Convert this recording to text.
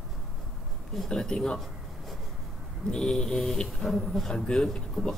Okay, kalau tengok ni harga aku buat.